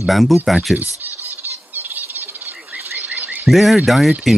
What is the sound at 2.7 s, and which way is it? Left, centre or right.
Frog, right.